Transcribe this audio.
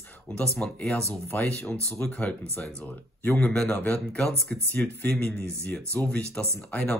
und dass man eher so weich und zurückhaltend sein soll. Junge Männer werden ganz gezielt feminisiert, so wie ich das in einer